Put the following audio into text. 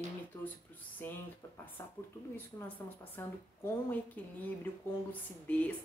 Ele me trouxe para o centro, para passar por tudo isso que nós estamos passando com equilíbrio, com lucidez.